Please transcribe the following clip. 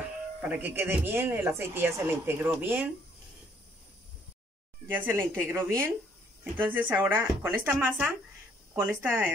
Para que quede bien, el aceite ya se le integró bien. Ya se le integró bien. Entonces ahora con esta masa, con esta